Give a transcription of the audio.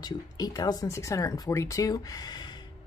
To 8,642.